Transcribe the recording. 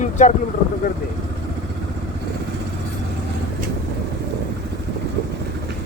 4 kilometre गर्दी आहे.